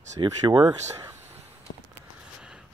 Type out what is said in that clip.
See if she works.